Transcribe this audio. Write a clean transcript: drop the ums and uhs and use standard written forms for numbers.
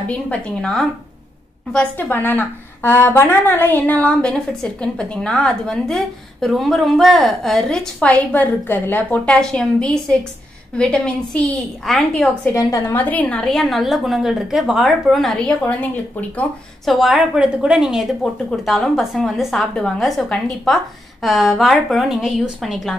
அப்படின்னு பார்த்தீங்கன்னா, first banana. பனானால என்னெல்லாம் பெனிஃபிட்ஸ் இருக்குன்னு பார்த்தீங்கன்னா, அது வந்து ரொம்ப ரொம்ப ரிச் ஃபைபர் இருக்குது. அதில் potassium, B6, vitamin C, antioxidant, அந்த மாதிரி நிறைய நல்ல குணங்கள் இருக்குது. வாழைப்பழம் நிறைய குழந்தைங்களுக்கு பிடிக்கும். ஸோ வாழைப்பழத்துக்கு கூட நீங்கள் எது போட்டு கொடுத்தாலும் பசங்க வந்து சாப்பிடுவாங்க. ஸோ கண்டிப்பாக வாழைப்பழம் நீங்கள் யூஸ் பண்ணிக்கலாம்.